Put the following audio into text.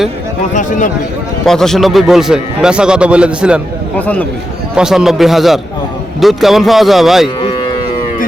85-90। 85-90 বলছে। বেচা কত বলে দিছিলেন? 95। 95,000। দুধ কেমন পাওয়া যায় ভাই?